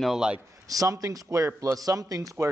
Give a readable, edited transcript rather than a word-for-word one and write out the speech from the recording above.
Like something square plus something square.